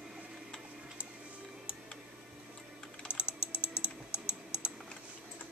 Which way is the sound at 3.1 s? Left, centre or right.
Left.